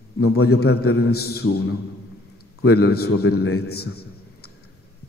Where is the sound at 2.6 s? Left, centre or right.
Left.